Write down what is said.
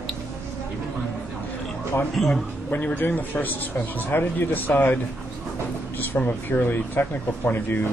When you were doing the first suspensions, how did you decide, just from a purely technical point of view,